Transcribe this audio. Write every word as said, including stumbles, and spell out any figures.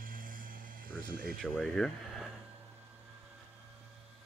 There is an H O A here.